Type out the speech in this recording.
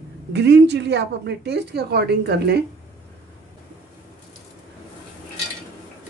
Green chilli आप अपने test के अकॉर्डिंग कर लें।